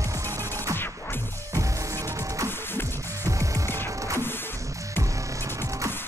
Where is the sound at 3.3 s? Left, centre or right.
Right.